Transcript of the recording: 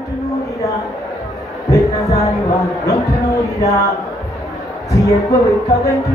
Tunuulira lwe nazaalibwa n'ontunuulira, tiyegwe wekka gwe.